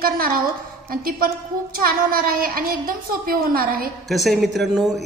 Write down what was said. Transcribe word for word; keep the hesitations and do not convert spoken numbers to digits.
करणार आहोत आणि ती पण खूप छान होणार आहे आणि एकदम सोपी होणार आहे. कसं आहे मित्रांनो.